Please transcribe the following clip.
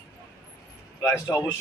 প্রাইসটা অবশ্যই।